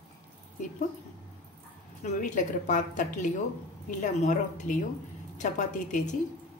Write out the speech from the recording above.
இப்போ நம்ம வீட்டில் இருக்கிற தட்டுலேயோ இல்லை முறத்துலேயோ சப்பாத்தியை தேய்ச்சி.